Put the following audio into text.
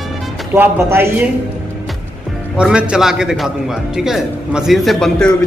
तो आप बताइए और मैं चला के दिखा दूंगा, ठीक है, मशीन से बनते हुए भी।